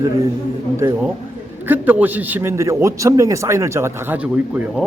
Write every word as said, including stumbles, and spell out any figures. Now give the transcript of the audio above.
시민들인데요. 그때 오신 시민들이 오천 명의 사인을 제가 다 가지고 있고요.